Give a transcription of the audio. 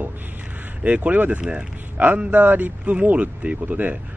これはですね、アンダーリップモールっていうことで、